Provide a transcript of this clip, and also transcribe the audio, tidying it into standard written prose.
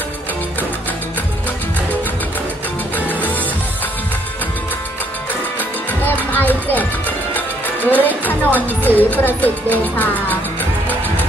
MI7 ฤทธนนท์ศรีประสิทธิ์เดชา